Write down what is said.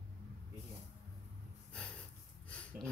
Iya.